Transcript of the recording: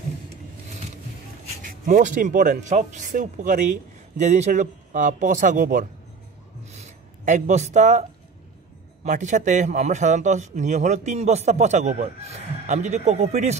Most important, সবচেয়ে উপকারী যে জিনিস হলো পচা গোবর। এক বস্তা মাটির সাথে আমরা সাধারণত নিয়ম হলো 3 বস্তা পচা গোবর। আমি যদি কোকোপিট ইউজ